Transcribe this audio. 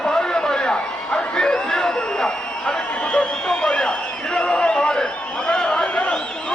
பாரியா பாரியா, அது சீர சீர பாரியா, அதுக்கு சுத்தம் சுத்தம் பாரியா, இதெல்லாம் மாடு. ராஜா.